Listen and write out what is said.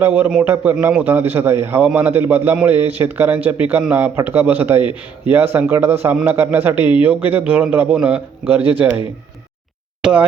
मोठा परिणाम होताना दिसत आहे. हवामानातील बदलामुळे शेतकऱ्यांच्या पिकांना फटका बसत आहे. या संकटाचा सामना करण्यासाठी योग्य ते धोरण राबवणं गरजेचे आहे.